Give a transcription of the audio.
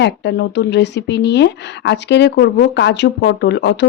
একটা নতুন রেসিপি নিয়ে। আজকের করব কাজু পটল।